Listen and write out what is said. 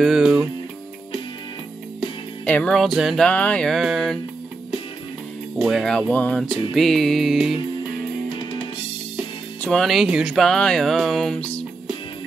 Emeralds and iron, where I want to be. 20 huge biomes.